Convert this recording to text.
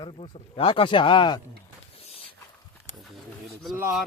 Ya, ka sia.